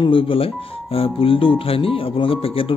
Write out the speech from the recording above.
লৈ পেলাই পুলিটো উঠাই নি আপোনালোকে পেকেটত।